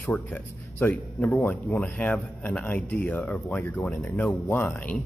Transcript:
Shortcuts. So number one, you want to have an idea of why you're going in there. Know why.